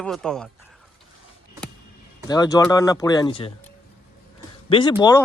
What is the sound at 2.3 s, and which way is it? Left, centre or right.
Speech, centre.